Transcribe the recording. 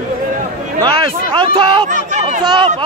Nice! On top! On top!